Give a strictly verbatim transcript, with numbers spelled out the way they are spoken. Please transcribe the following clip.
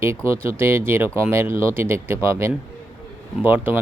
এই কচুতে যে রকমের লতি দেখতে পাবেন বর্তমানে।